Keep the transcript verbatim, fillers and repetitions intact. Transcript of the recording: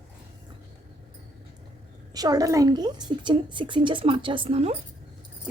Shoulder లైన్కి six six inches mark చేస్తున్నాను.